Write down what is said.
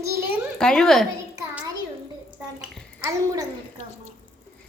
കഴിവ്. ഒരു കാര്യമുണ്ട്. ദാണ്ടെ, അതും കൂടെ അങ്ങ് എടുക്കാമോ?